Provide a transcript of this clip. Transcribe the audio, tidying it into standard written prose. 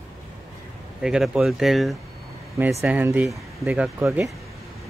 ඒකට පොල් තෙල් මේස හැඳි දෙකක් වගේ.